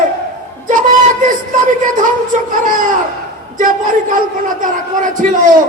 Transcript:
জামায়াত ইসলামীকে ধ্বংস করার যে পরিকল্পনা তারা করেছিল,